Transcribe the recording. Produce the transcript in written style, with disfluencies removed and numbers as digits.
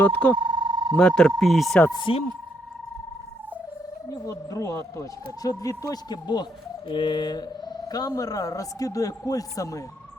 Чітко, метр 57. І от друга точка. Що дві точки? Бо камера розкидує кольцами.